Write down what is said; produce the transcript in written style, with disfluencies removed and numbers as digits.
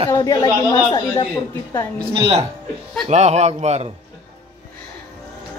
Kalau dia lagi masak di dapur kita ini. Bismillah. Allahu Akbar.